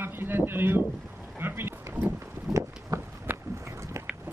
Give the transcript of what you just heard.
L'intérieur.